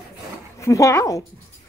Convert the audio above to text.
Wow.